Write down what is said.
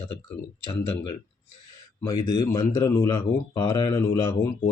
சந்தங்கள். இது மந்திர நூலாகவும் பாராயண நூலாகவும்.